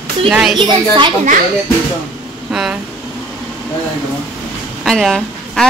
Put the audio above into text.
So we can eat inside and out? Dito. Ha? Ano? Ano? Ah,